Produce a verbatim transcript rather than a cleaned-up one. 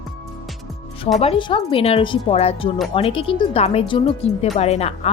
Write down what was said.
সবারই শখ বেনারসি পরার জন্য, অনেকে কিন্তু দামের জন্য কিনতে পারে না।